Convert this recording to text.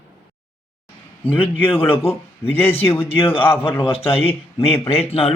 నిరుద్యోగులకు విదేశీ ఉద్యోగ ఆఫర్లు వస్తాయి. మీ ప్రయత్నాలు.